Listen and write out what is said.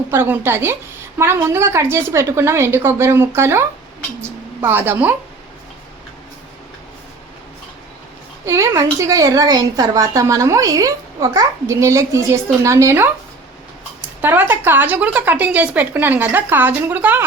సూపర్గా ఉంటుంది. మనం ముందుగా కట్ చేసి పెట్టుకున్నాం ఎండు కొబ్బరి ముక్కలు, బాదము. ఇవి మంచిగా ఎర్రగా అయిన తర్వాత మనము ఇవి ఒక గిన్నెలోకి తీసేస్తున్నాను నేను. తర్వాత కాజు కూడా కటింగ్ చేసి పెట్టుకున్నాను కదా, కాజును కూడా.